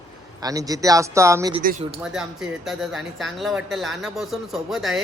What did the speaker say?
आणि जिथे असतो आम्ही तिथे शूटमध्ये आमचे येतातच आणि चांगलं वाटतं, लहानापासून सोबत आहे.